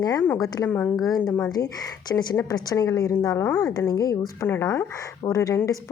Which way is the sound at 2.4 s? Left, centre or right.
Left.